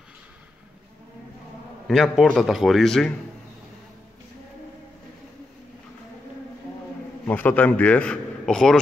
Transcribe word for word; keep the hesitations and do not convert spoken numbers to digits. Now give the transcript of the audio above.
Μια πόρτα τα χωρίζει με αυτά τα εμ ντι εφ. Ο χώρος